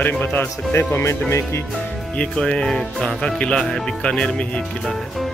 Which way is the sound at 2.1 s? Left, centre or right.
Left.